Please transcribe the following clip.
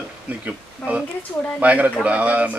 നിൽക്കും. അത് ഭയങ്കര ചൂടാണ്. അതാണ്.